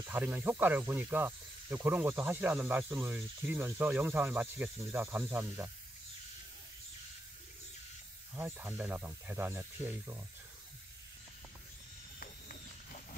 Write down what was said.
다르면 효과를 보니까 그런 것도 하시라는 말씀을 드리면서 영상을 마치겠습니다. 감사합니다. 아, 담배나방 대단해 피해 이거.